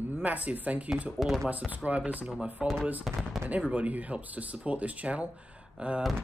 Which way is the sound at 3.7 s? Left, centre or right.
Right.